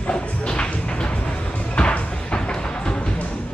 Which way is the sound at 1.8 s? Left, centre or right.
Left.